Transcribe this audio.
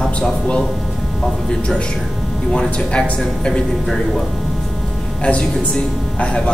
Pops off well off of your dress shirt. You want it to accent everything very well. As you can see, I have